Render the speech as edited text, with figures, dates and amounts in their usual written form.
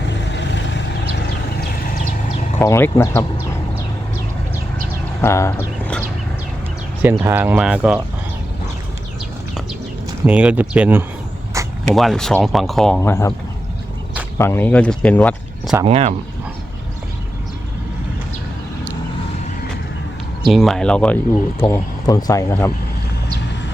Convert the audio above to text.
ของเล็กนะครับ เส้นทางมาก็ นี้ก็จะเป็น หมู่บ้านสองฝั่งคลองนะครับ ฝั่งนี้ก็จะเป็นวัดสามง่าม นี่หมายเราก็อยู่ตรงต้นไทรนะครับ